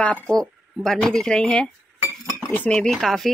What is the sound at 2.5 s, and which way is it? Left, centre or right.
Cutlery, centre.